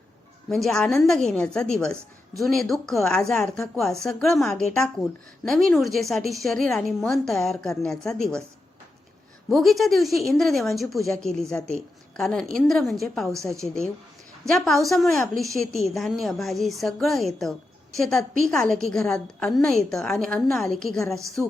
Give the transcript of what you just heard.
म्हणजे आनंद घेण्याचा दिवस. जुने दुःख, आजार, थकवा सगळं मागे टाकून नवीन ऊर्जेसाठी शरीर आणि मन तयार करण्याचा दिवस. भोगीच्या दिवशी इंद्रदेवांची पूजा केली जाते, कारण इंद्र म्हणजे पावसाचे देव. ज्या पावसामुळे आपली शेती, धान्य, भाजी सगळं येतं. शेतात पीक आलं की घरात अन्न येतं आणि अन्न आले की घरात सुख.